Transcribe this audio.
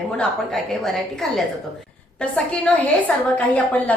म्हणून आपण काय काय व्हरायटी खाल्ल्या जातो. तर सखीनो, हे सर्व काही आपण.